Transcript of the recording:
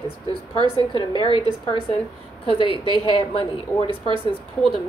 This person could have married this person because they had money, or this person's pulled a